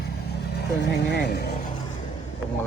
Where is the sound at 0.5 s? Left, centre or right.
Left.